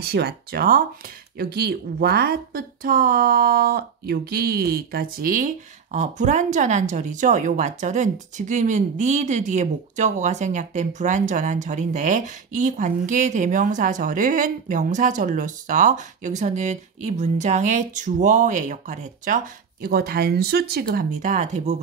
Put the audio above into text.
왔죠. 여기 what부터 여기까지 불완전한 절이죠. 요 what절은 지금은 need 뒤에 목적어가 생략된 불완전한 절인데 이 관계 대명사절은 명사절로서 여기서는 이 문장의 주어의 역할을 했죠. 이거 단수 취급합니다. 대부분.